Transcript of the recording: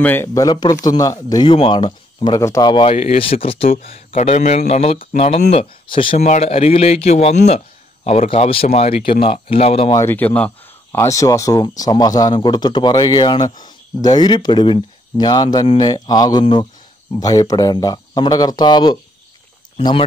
നമ്മെ ബലപ്പെടുത്തുന്ന ദൈവമാണ് നമ്മുടെ കർത്താവായ യേശു ക്രിസ്തു. കടൽമേൽ നടന്ന് ശിഷ്യന്മാരുടെ അരികിലേക്ക് വന്ന് അവർക്ക് ആവശ്യമായിരിക്കുന്ന എല്ലാവിധമായിരിക്കുന്ന ആശ്വാസവും സമാധാനം കൊടുത്തിട്ട് പറയുകയാണ്, ധൈര്യപ്പെടുവിൻ, ഞാൻ തന്നെ ആകുന്നു, ഭയപ്പെടേണ്ട. നമ്മുടെ കർത്താവ് നമ്മുടെ